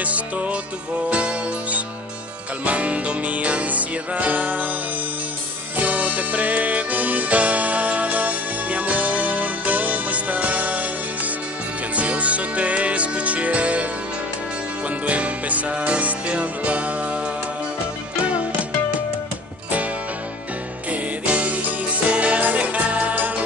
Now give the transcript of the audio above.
Contestó tu voz, calmando mi ansiedad. Yo te preguntaba, mi amor, ¿cómo estás? Que ansioso te escuché cuando empezaste a hablar. ¿Qué dice Alejandro?